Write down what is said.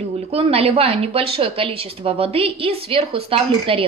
Наливаю небольшое количество воды и сверху ставлю тарелку.